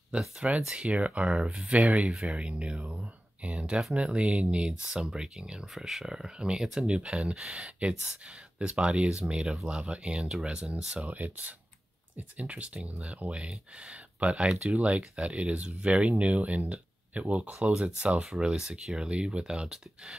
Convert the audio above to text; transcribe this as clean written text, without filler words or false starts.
The threads here are very, very new and definitely needs some breaking in for sure. I mean, it's a new pen. This body is made of lava and resin, so it's interesting in that way. But I do like that it is very new and it will close itself really securely without